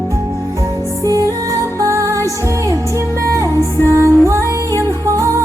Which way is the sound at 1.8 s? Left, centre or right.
Right.